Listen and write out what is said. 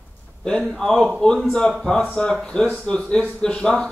Denn auch unser Passa Christus ist geschlachtet.